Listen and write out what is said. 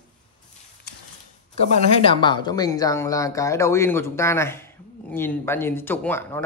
Các bạn hãy đảm bảo cho mình rằng là cái đầu in của chúng ta này, bạn nhìn thấy trục không ạ? Nó.